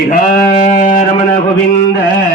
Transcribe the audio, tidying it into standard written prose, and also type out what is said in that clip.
Ramana Govinda.